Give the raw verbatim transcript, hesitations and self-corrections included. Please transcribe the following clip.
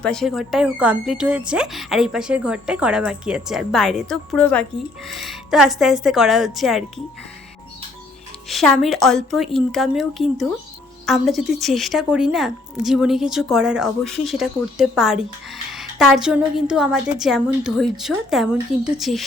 পাশের ঘরটায় কমপ্লিট হয়েছে, আর এই পাশের ঘরটায় করা বাকি আছে, আর বাইরে তো পুরো বাকি, তো আস্তে আস্তে করা হচ্ছে আর কি। স্বামীর অল্প ইনকামেও কিন্তু আমরা যদি চেষ্টা করি না জীবনে কিছু করার, অবশ্যই সেটা করতে পারি। তার জন্য কিন্তু আমাদের যেমন ধৈর্য তেমন কিন্তু চেষ্টা।